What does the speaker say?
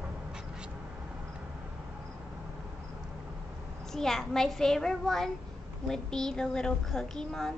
So yeah, my favorite one would be the little Cookie Monster.